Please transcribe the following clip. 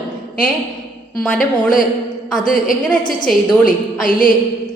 ഉമ്മാന്റെ മോള് അത് എങ്ങനെ വെച്ച് ചെയ്തോളി, അതിൽ.